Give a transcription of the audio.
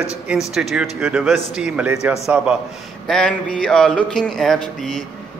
Institute, Universiti Malaysia Sabah, and we are looking at the